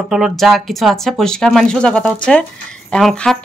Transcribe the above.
টলর যা কিছু আছে পরিষ্কার, মানে সোজা কথা হচ্ছে এখন খাট।